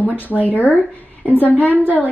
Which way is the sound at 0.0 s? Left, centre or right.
Left.